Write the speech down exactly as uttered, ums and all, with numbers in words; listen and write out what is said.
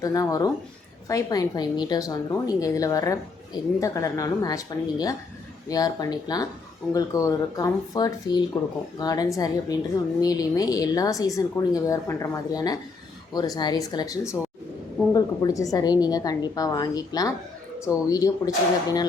தான் வரும். Five point five metres வந்துடும். நீங்கள் இதில் வர்ற எந்த கலர்னாலும் மேட்ச் பண்ணி நீங்கள் வியர் பண்ணிக்கலாம். உங்களுக்கு ஒரு கம்ஃபர்ட் ஃபீல் கொடுக்கும். கார்டன் saree அப்படின்றது உண்மையிலையுமே எல்லா சீசனுக்கும் நீங்கள் வியர் பண்ணுற மாதிரியான ஒரு sarees collection. So உங்களுக்கு பிடிச்ச சாரியை நீங்கள் கண்டிப்பாக வாங்கிக்கலாம். ஸோ வீடியோ பிடிச்சிருக்கு அப்படின்னா.